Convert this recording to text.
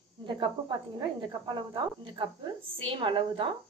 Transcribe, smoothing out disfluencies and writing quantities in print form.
இந்த கப்பு பார்த்தீங்கன்னா இந்த கப் அளவு தான், இந்த கப்பு சேம் அளவு தான்.